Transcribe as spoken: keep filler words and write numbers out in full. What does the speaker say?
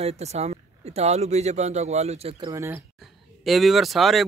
इत्थे सामने इत्थे आलू बीजे पान तो आलू चेक करवाने। ये वीवर सारे।